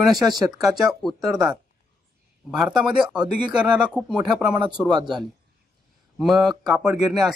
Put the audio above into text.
19व्या शतकाच्या उत्तरार्धात भारतामध्ये औद्योगिकरणाला खूप मोठ्या प्रमाणात सुरुवात झाली. मग कापड गिरण्या.